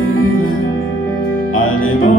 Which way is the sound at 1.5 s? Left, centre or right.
Left.